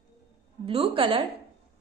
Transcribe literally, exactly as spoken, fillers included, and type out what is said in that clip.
Blue color.